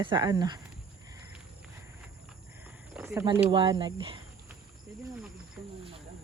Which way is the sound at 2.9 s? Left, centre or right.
Centre.